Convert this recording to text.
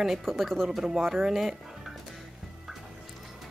And I put like a little bit of water in it.